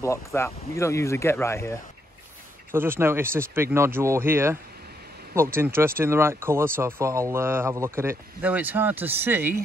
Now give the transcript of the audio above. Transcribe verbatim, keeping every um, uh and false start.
Block that you don't usually get right here. So I just noticed this big nodule here. Looked interesting, the right colour, so I thought I'll uh, have a look at it. Though it's hard to see,